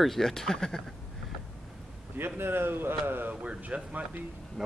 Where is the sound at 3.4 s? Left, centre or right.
Right.